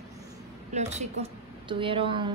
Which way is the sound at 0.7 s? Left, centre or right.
Right.